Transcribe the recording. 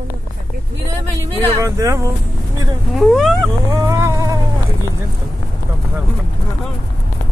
Mira, Emily, mira. Mira para dónde vamos. Mira. Qué lento. Estamos.